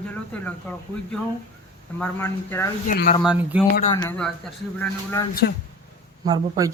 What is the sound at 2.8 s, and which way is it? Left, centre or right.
Speech, left.